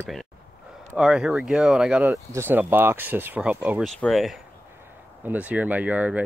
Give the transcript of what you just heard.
Paint it. All right, here we go. And I got it just in a box just for help overspray on this here in my yard right